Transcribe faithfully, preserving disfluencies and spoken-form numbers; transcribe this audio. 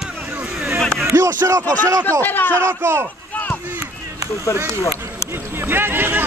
Miłosz, szeroko, szeroko, szeroko! Super siła.